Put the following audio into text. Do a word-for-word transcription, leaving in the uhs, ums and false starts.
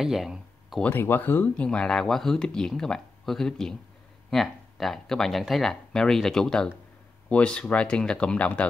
Dạng của thì quá khứ nhưng mà là quá khứ tiếp diễn các bạn, quá khứ tiếp diễn nha. Rồi, các bạn nhận thấy là Mary là chủ từ, was writing là cụm động từ.